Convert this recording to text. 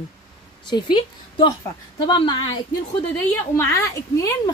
شايفين تحفة. طبعا مع اتنين خداديه ومعاها اتنين.